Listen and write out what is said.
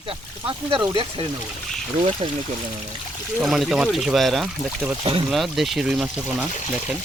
সম্মানিত মাছ চাষি ভাইয়েরা, দেখতে পাচ্ছেন আপনারা দেশি রুই মাছের পোনা দেখেন।